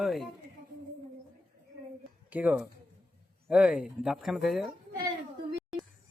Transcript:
ওই কি গো, এই দাঁতখানা থেকে। তুমি।